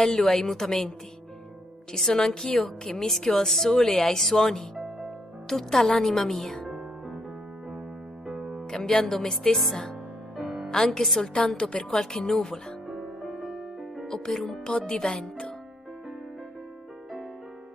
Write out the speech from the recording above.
Ai mutamenti, ci sono anch'io che mischio al sole e ai suoni tutta l'anima mia, cambiando me stessa anche soltanto per qualche nuvola o per un po' di vento.